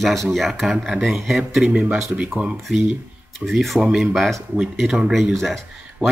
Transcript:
in your account, and then help 3 members to become V4 members with 800 users.